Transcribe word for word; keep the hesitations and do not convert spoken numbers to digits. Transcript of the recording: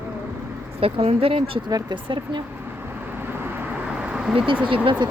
За календарем четверте серпня дві тисячі двадцять.